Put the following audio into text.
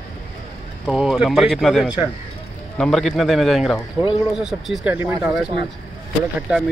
तो नंबर कितना देना चाहिए? नंबर कितने देने जाएंगे राहुल? थोड़ा थोड़ा सा सब चीज़ का एलिमेंट आ रहा है इसमें, थोड़ा खट्टा।